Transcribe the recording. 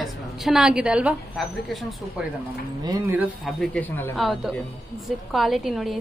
ಚೆನ್ನಾಗಿದೆ ಅಲ್ವಾ? Fabrication super ಇದೆ ಮ್ಯಾಮ್. ಮೇನ್ ಇರೋದು ಫ್ಯಾಬ್ರಿಕೇಶನ್ ಅಲ್ಲೇ. ಹೌದು, ಜಿಪ್ ಕ್ವಾಲಿಟಿ ನೋಡಿ.